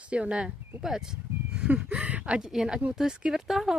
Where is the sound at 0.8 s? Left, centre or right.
Centre.